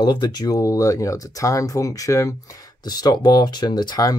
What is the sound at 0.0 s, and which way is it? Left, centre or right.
Speech, left.